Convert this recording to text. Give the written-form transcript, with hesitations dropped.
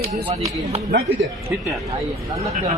નાખી દે. 70.